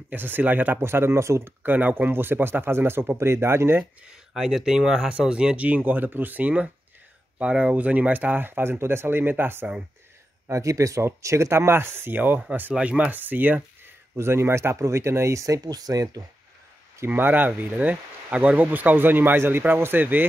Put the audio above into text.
Essa silagem já está postada no nosso canal, como você pode estar fazendo na sua propriedade, né? Ainda tem uma raçãozinha de engorda por cima, para os animais estar fazendo toda essa alimentação. Aqui, pessoal, chega a estar macia, ó, uma silagem macia. Os animais estão aproveitando aí 100%. Que maravilha, né? Agora eu vou buscar os animais ali para você ver.